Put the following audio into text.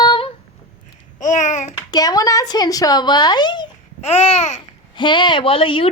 কেমন আছেন সবাই? হ্যাঁ বলো।